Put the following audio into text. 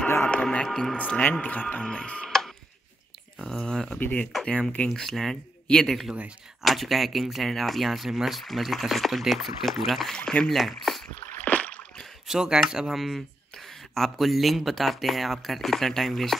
तो आपको मैं किंग्सलैंड दिखाता हूँ गाइस। अभी देखते हैं हम किंग्सलैंड। ये देख लो गाइस, आ चुका है किंग्सलैंड। आप यहाँ से मस्त मज़े कर सकते हो, देख सकते हो पूरा हिमलैंड्स। सो गाइस अब हम आपको लिंक बताते हैं, आपका इतना टाइम वेस्ट।